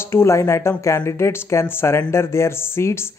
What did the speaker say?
Two line item, candidates can surrender their seats.